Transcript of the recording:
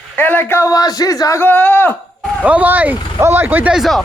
এলাকাবাসী জাগো। ও ভাই, ও ভাই, কইতে আইছ?